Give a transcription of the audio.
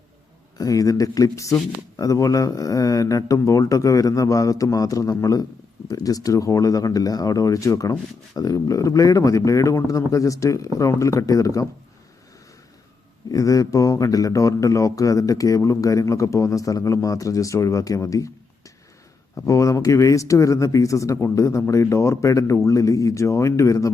ഇതിന്റെ ക്ലിപ്സും അതുപോലെ നട്ടും ബോൾട്ടൊക്കെ വരുന്ന ഭാഗത്ത് മാത്രം നമ്മൾ ജസ്റ്റ് ഒരു ഹോൾ ഇതാ കണ്ടില്ല, അവിടെ ഒഴിച്ച് വെക്കണം. അത് ഒരു ബ്ലേഡ് മതി. ബ്ലേഡ് കൊണ്ട് നമുക്ക് ജസ്റ്റ് റൗണ്ടിൽ കട്ട് ചെയ്തെടുക്കാം. ഇതിപ്പോൾ കണ്ടില്ല, ഡോറിന്റെ ലോക്ക്, അതിന്റെ കേബിളും കാര്യങ്ങളൊക്കെ പോകുന്ന സ്ഥലങ്ങൾ മാത്രം ജസ്റ്റ് ഒഴിവാക്കിയാൽ മതി. അപ്പോൾ നമുക്ക് ഈ വേസ്റ്റ് വരുന്ന പീസസിനെ കൊണ്ട് നമ്മുടെ ഈ ഡോർ പാഡിന്റെ ഉള്ളിൽ ഈ ജോയിൻറ്റ് വരുന്ന